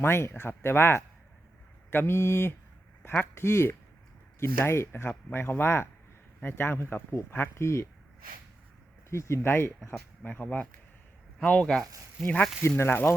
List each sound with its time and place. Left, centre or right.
0.0 s speech: left
9.0 s speech: left
12.2 s speech: centre
12.6 s speech: left